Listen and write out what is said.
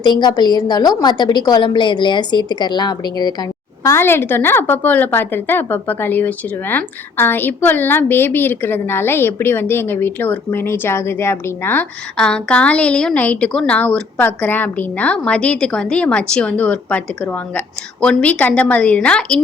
தேங்காய் பால் இருந்தாலும் மற்றபடி குழம்புல எதுலையாவது சேர்த்துக்கரலாம் அப்படிங்கிறதுக்காண்டி. பால் எடுத்தோன்னா அப்பப்போ உள்ள பாத்திரத்தை அப்பப்போ கழுவி வச்சுருவேன். இப்போல்லாம் பேபி இருக்கிறதுனால எப்படி வந்து எங்கள் வீட்டில் ஒர்க் மேனேஜ் ஆகுது அப்படின்னா, காலையிலையும் நைட்டுக்கும் நான் ஒர்க் பார்க்குறேன் அப்படின்னா மதியத்துக்கு வந்து என் மச்சி வந்து ஒர்க் பார்த்துக்குருவாங்க. 1 வீக் அந்த மாதிரினா.